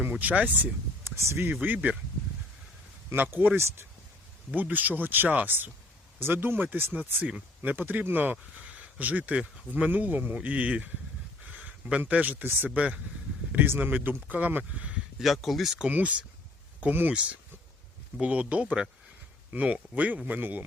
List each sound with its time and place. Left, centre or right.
0.1 s speech: right
1.0 s speech: right
1.6 s speech: right
3.1 s speech: right
15.2 s speech: centre
15.9 s speech: right
18.2 s speech: centre